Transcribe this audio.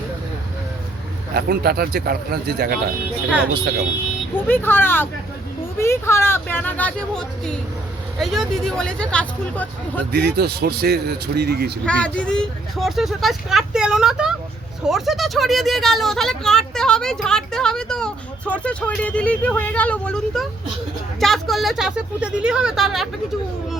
এখন টাটার যে কারখানার যে জায়গাটা, সেটার অবস্থা কেমন? খুবই খারাপ, খুবই খারাপ, বেনা গাছে ভর্তি। এই যে দিদি বলেছে কাশফুল হচ্ছে। দিদি তো সর্ষে ছড়িয়ে দিয়ে গিয়েছিল। হ্যাঁ, দিদি সর্ষে কাজ কাটতে এলো না তো, সর্ষে তো ছড়িয়ে দিয়ে গেল, তাহলে কাটতে হবে, ঝাড়তে হবে তো। সর্ষে ছড়িয়ে দিলেই কি হয়ে গেল বলুন তো? চাষ করলে চাষে পুঁতে দিলেই হবে, তার একটা কিছু।